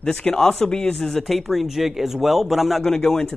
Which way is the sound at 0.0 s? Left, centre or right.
Left.